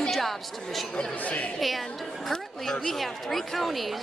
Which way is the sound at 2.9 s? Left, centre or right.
Centre.